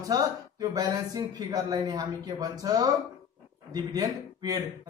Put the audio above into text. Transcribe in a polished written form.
त्यो ब्यालेन्सिङ फिगरलाई नै हामी के भन्छौँ? Dividend paid.